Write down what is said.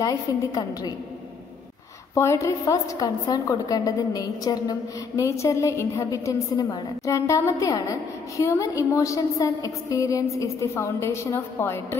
Life in the country. Poetry first concern കൊടുക്കേണ്ടത് നേച്ചറിനും നേച്ചറിലെ ഇൻഹബിറ്റൻസിനുമാണ്. രണ്ടാമത്തെയാണ് human emotions and experience is the foundation of poetry.